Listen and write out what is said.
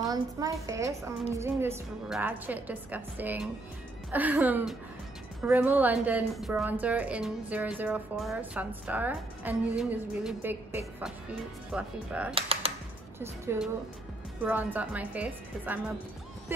Bronze my face, I'm using this ratchet disgusting Rimmel London bronzer in 004 Sunstar, and using this really big, fluffy, fluffy brush just to bronze up my face because I'm a